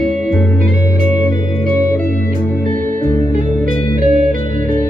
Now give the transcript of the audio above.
(no speech)